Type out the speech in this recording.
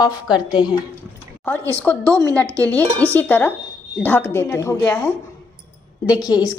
Of करते हैं और इसको 2 मिनट के लिए इसी तरह ढक देते हैं। हो गया है, देखिए।